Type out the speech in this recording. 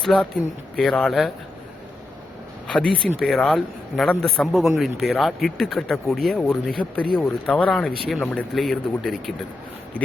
இஸ்லாத்தின் பெயரால, ஹதீஸின் பெயரால், நடந்த சம்பவங்களின் பெயரால் இட்டுக்கட்டக்கூடிய ஒரு மிகப்பெரிய ஒரு தவறான விஷயம் நம்மிடத்திலே இருந்து கொண்டிருக்கின்றது.